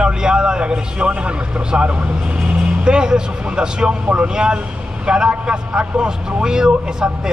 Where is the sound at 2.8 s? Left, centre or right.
Right.